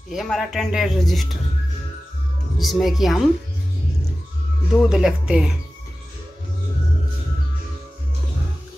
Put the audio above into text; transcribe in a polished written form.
ये हमारा tender register जिसमें कि हम दूध लिखते हैं।